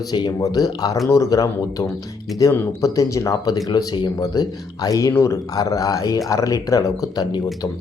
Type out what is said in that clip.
செய்யும்போது 600 கிராம் ஊற்றும். இதே 35-40 கிலோ செய்யும்போது 500 அரை லிட்டர் அளவுக்கு தண்ணி ஊற்றும்.